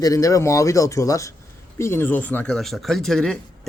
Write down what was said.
Ve mavi de atıyorlar. Bilginiz olsun arkadaşlar. Kaliteleri.